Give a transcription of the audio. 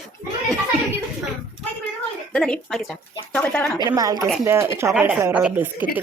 പിന്നെ മാൽക്കീസിന്റെ chocolate ഫ്ലേവറുള്ള biscuit.